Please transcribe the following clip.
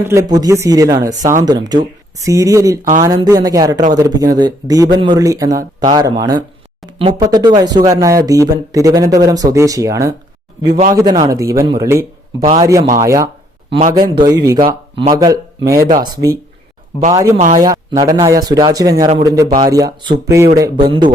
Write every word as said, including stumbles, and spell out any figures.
ലെ പുതിയ സീരിയലാണ് സാന്ത്വനം ടു. സീരിയലിൽ ആനന്ദ് എന്ന ക്യാരക്ടർ അവതരിപ്പിക്കുന്നത് ദീപൻ മുരളി എന്ന താരമാണ്. മുപ്പത്തെട്ട് വയസ്സുകാരനായ ദീപൻ തിരുവനന്തപുരം സ്വദേശിയാണ്. വിവാഹിതനാണ് ദീപൻ മുരളി. ഭാര്യ മായ, മകൻ ദ്വൈവിക, മകൾ മേധാസ്വി. ഭാര്യ മായ നടനായ സുരാജ് വെഞ്ഞാറമൂടിന്റെ ഭാര്യ സുപ്രിയയുടെ ബന്ധുവാണ്.